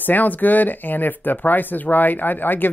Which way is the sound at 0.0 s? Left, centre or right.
Left.